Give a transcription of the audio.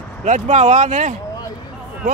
Lá de Mauá, né?